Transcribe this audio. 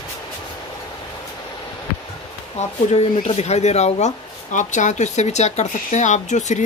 आपको जो ये मीटर दिखाई दे रहा होगा, आप चाहें तो इससे भी चेक कर सकते हैं। आप जो सीरीज।